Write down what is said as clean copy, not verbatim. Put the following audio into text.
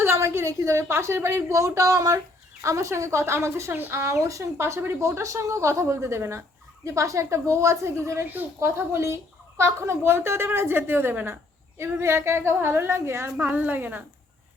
আমাকে রেখে যাবে। পাশের বাড়ির বউটাও আমার আমার সঙ্গে কথা, আমাকে সঙ্গে, ওর সঙ্গে, পাশের বাড়ির বউটার সঙ্গেও কথা বলতে দেবে না, যে পাশে একটা বউ আছে, দুজনে একটু কথা বলি, কখনো বলতেও দেবে না, যেতেও দেবে না। এভাবে একা একা ভালো লাগে? আর ভালো লাগে না।